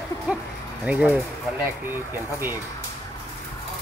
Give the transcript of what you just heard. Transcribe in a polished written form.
อันนี้คือ วันแรกคือเปลี่ยนผ้าเบรก